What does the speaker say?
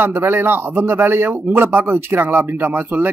அந்த வேலையெல்லாம் அவங்க வேலையை உங்களை பார்க்க வச்சுக்கிறாங்களா அப்படின்ற மாதிரி சொல்ல.